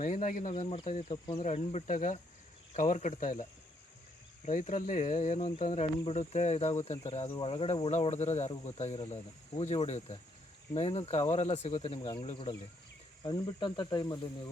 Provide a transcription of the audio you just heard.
ಮೈನಾಗಿ ನಾವೇನು ಮಾಡ್ತಾಯಿದ್ದೀವಿ ತಪ್ಪು ಅಂದರೆ, ಹಣ್ಣು ಬಿಟ್ಟಾಗ ಕವರ್ ಕಟ್ತಾ ಇಲ್ಲ. ರೈತರಲ್ಲಿ ಏನು ಅಂತಂದರೆ, ಹಣ್ಣು ಬಿಡುತ್ತೆ, ಇದಾಗುತ್ತೆ ಅಂತಾರೆ. ಅದು ಒಳಗಡೆ ಹುಳ ಹೊಡೆದಿರೋದು ಯಾರಿಗೂ ಗೊತ್ತಾಗಿರಲ್ಲ. ಅದು ಊಜಿ ಹೊಡೆಯುತ್ತೆ. ಮೈನು ಕವರೆಲ್ಲ ಸಿಗುತ್ತೆ ನಿಮ್ಗೆ ಅಂಗಡಿಗಳಲ್ಲಿ. ಹಣ್ಣು ಬಿಟ್ಟಂಥ ಟೈಮಲ್ಲಿ ನೀವು.